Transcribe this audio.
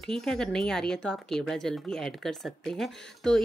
ठीक है, अगर नहीं आ रही है तो आप केवड़ा जल भी ऐड कर सकते हैं। तो।